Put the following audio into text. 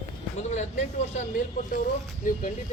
ಬಂಧುಗಳು, 18 ವರ್ಷ ಮೇಲ್ಪಟ್ಟವರು ನೀವು ಖಂಡಿತ.